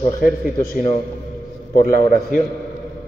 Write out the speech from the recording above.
Su ejército, sino por la oración.